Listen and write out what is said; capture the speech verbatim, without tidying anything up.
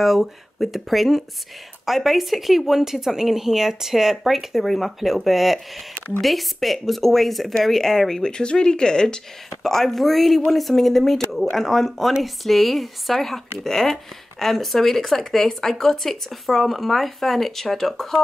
With the prints. I basically wanted something in here to break the room up a little bit. This bit was always very airy, which was really good, but I really wanted something in the middle, and I'm honestly so happy with it. Um, so it looks like this. I got it from my furniture dot com.